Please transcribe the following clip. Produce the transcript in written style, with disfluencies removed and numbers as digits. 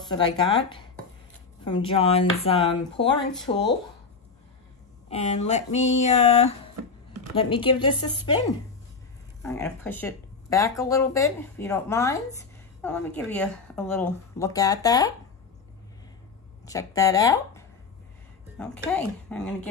That I got from John's pouring tool. And let me give this a spin. I'm going to push it back a little bit, if you don't mind. Well, let me give you a little look at that. Check that out. Okay, I'm going to give